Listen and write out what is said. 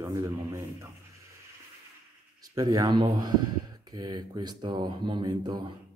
Del momento. Speriamo che questo momento.